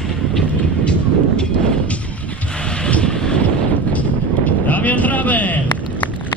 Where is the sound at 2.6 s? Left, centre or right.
Left.